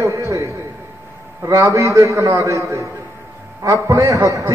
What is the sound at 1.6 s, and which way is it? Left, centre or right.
A man's voice, right.